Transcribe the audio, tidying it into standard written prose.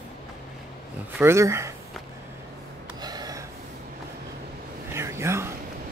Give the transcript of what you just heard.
A little further. There we go.